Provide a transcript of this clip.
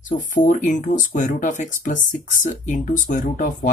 So 4 into square root of x plus 6 into square root of y.